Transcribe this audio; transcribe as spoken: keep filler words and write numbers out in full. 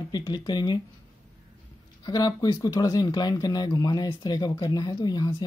पे क्लिक करेंगे। अगर आपको इसको थोड़ा सा इंक्लाइन करना है, घुमाना है, इस तरह का करना है, तो यहाँ से।